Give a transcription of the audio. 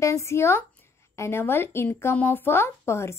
Here, annual income of a person.